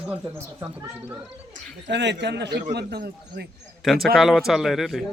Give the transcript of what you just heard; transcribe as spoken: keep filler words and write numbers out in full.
दोन चार मिनिटं शांत बसू दे. नाही, त्यांना शूट मधनं नाही. त्यांचा कालवा चाललाय रे ते.